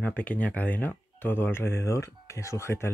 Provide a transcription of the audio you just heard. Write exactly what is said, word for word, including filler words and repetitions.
Una pequeña cadena todo alrededor que sujeta el